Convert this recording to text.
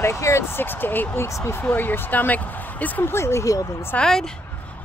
I hear it's 6 to 8 weeks before your stomach is completely healed inside.